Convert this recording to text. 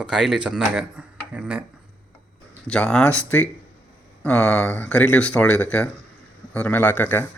ಕಾಯಿಲಿ ಚೆನ್ನಾಗೆ ಎಣ್ಣೆ. ಜಾಸ್ತಿ ಕರಿ ಲೀವ್ಸ್ ತೊಗೊಳ್ಳಿ ಇದಕ್ಕೆ, ಅದ್ರ ಮೇಲೆ ಹಾಕೋಕ್ಕೆ.